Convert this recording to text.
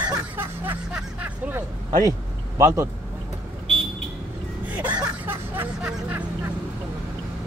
हाँ जी, बाल तो।